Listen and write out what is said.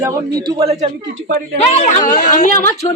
যেমন মিঠু বলেছে আমি কিছু পারি না। আমি আমার ছোট।